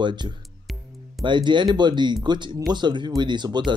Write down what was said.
My dear, anybody go, most of the people wey dey support.